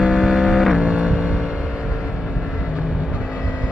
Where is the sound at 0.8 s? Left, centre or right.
Centre.